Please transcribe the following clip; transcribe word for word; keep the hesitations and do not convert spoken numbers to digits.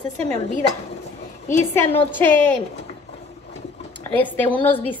Se me olvida. Hice anoche este, unos bistecs.